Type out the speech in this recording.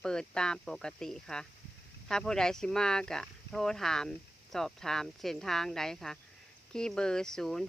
เปิดตามปกติค่ะ ถ้าผู้ใดสิมากะโทรถามสอบถามเส้นทางใดค่ะ ที่เบอร์